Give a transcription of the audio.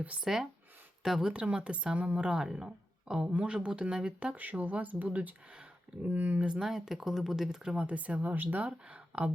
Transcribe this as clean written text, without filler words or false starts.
Все та витримати саме морально. Може бути навіть так, що у вас будуть, не знаєте, коли буде відкриватися ваш дар.